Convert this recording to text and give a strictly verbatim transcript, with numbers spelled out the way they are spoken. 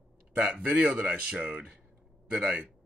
That video that I showed that I